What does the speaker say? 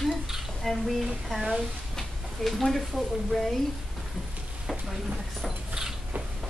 And we have a wonderful array, writing excellence.